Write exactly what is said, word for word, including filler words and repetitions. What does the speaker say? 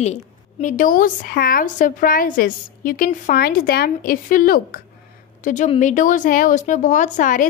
Meadows have surprises, you can find them if you look. तो जो meadows है उसमें बहुत सारे।